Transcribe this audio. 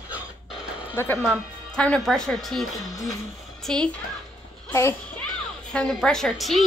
Look at Mom. Time to brush her teeth. Teeth? Hey. Time to brush her teeth.